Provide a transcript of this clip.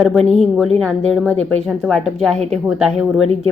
परभणी, हिंगोली, नांदेडमध्ये पैशांचं वाटप जे आहे ते होत आहे. उर्वरित जे